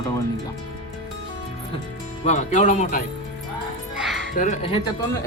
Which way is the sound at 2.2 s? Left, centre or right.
Centre.